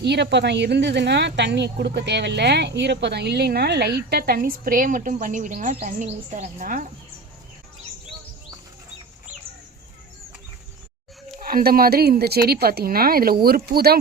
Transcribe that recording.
ஈரப்பதம் இருந்ததுன்னா தண்ணி கொடுக்க தேவையில்ல. ஈரப்பதம் இல்லைன்னா லைட்டாக தண்ணி ஸ்ப்ரே மட்டும் பண்ணி விடுங்க, தண்ணி ஊற்ற வேண்டாம். அந்த மாதிரி இந்த செடி பார்த்தீங்கன்னா இதில் ஒரு பூ தான்.